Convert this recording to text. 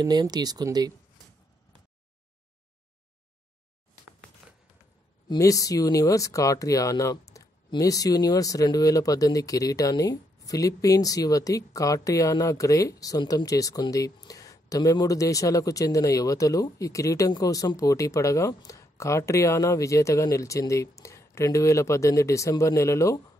నిర్ణయం తీసుకుంది. Miss Universe Catriona. Miss Universe 2018 కిరీటాన్ని ఫిలిప్పీన్స్ యువతి కాట్రియానా గ్రే సొంతం చేసుకుంది. 93 దేశాలకు చెందిన యువతులు ఈ కిరీటం కోసం పోటీ పడగా కాట్రియానా విజేతగా నిలిచింది. 2018 డిసెంబర్ నెలలో.